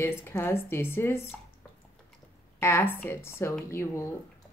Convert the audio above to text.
Because this is acid, so you will